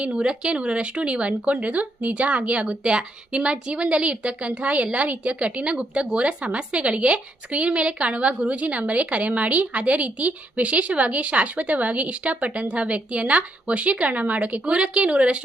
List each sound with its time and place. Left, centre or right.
0.0 s a woman's voice: right